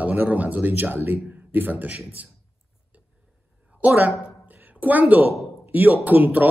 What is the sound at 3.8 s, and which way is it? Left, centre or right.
Speech, right.